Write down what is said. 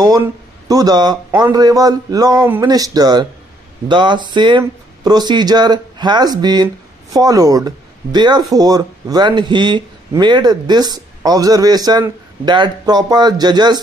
Known to the Honorable Law Minister. The same procedure has been followed. Therefore, when he made this observation that proper judges